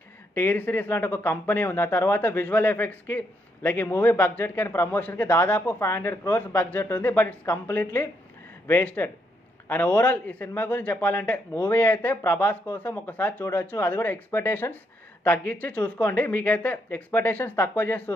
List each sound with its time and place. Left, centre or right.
0.3 s speech: left